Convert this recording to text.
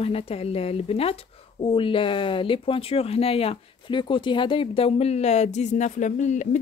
هنا تاع البنات، و les pointures هنايا في le côté هذا يبداو من 19 ولا من.